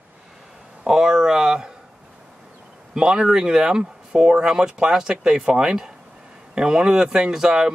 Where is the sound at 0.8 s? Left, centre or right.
Centre.